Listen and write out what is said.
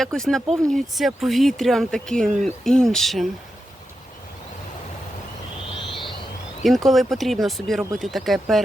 Якось наповнюється повітрям таким іншим. Інколи потрібно собі робити таке.